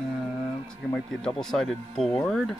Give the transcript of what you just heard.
Looks like it might be a double-sided board.